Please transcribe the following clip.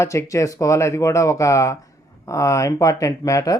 Check చేసుకోవాలి. అది కూడా ఒక ఇంపార్టెంట్ మ్యాటర్.